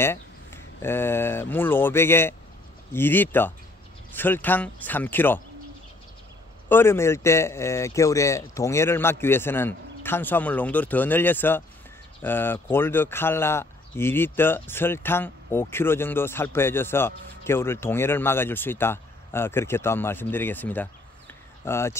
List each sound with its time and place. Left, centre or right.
0.0 s speech: centre
6.7 s speech: centre